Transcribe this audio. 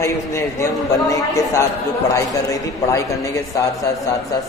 उसने SDM बनने के साथ जो पढ़ाई कर रही थी, पढ़ाई करने के साथ साथ।